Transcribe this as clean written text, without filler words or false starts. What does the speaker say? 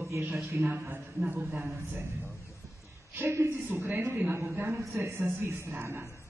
Pješački napad na Bogdanovce. Četnici su krenuli na Bogdanovce sa svih strana.